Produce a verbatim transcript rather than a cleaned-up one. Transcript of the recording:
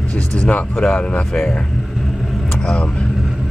Just does not put out enough air. Um,